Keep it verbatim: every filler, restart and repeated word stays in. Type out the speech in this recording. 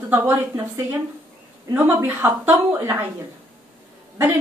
تدهورت نفسيا، ان هما بيحطموا العيل، بل.